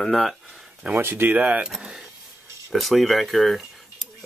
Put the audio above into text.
The nut, and once you do that, the sleeve anchor